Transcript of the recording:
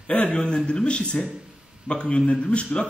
Eğer yönlendirilmiş ise, bakın yönlendirilmiş graf.